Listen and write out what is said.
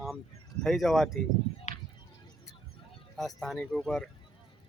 કામ થઈ જવાથી આ સ્થાનિકો પર.